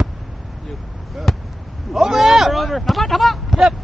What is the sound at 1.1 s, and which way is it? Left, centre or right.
Speech, centre.